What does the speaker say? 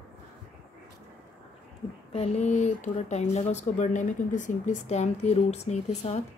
पहले थोड़ा टाइम लगा उसको बढ़ने में क्योंकि सिंपली स्टेम थी, रूट्स नहीं थे साथ।